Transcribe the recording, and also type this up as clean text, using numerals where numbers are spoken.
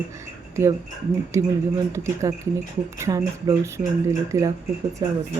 ती मुलगी म्हणत होती, काकीने खूप छानच ब्लाऊज शिवून दिलं, तिला खूपच आवडलं.